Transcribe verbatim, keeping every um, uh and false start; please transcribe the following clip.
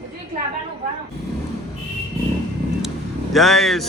જય.